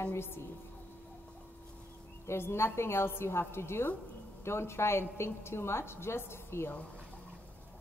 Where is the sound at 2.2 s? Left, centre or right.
Left.